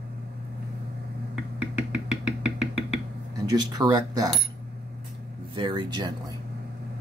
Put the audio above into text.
And just correct that very gently.